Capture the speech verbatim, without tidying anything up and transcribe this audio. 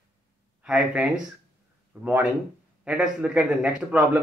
Hi friends, good morning. Let us look at the next problem.